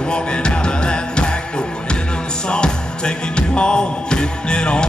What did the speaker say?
Walking out of that back door, into the song, taking you home, getting it on.